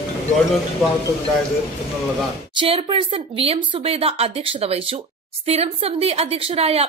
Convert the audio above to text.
Government ഭാഗത്തുണ്ടായത് എന്നുള്ളതാണ്. Chairperson VM Subaida അധ്യക്ഷത വഹിച്ചു. സ്ഥിരം സമിതി അധ്യക്ഷരായ